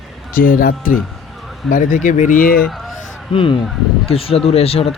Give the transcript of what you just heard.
যে রাত্রি বাড়ি থেকে বেরিয়ে কিছুটা দূর এসে হঠাৎ।